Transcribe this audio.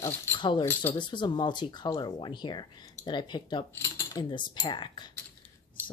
Of colors. So this was a multicolor one here that I picked up in this pack. So.